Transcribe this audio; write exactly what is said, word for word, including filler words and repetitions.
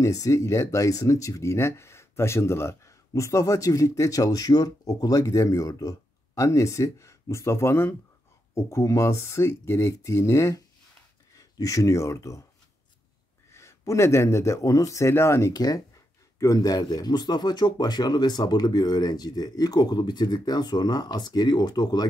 Annesi ile dayısının çiftliğine taşındılar. Mustafa çiftlikte çalışıyor, okula gidemiyordu. Annesi Mustafa'nın okuması gerektiğini düşünüyordu. Bu nedenle de onu Selanik'e gönderdi. Mustafa çok başarılı ve sabırlı bir öğrenciydi. İlkokulu bitirdikten sonra askeri ortaokula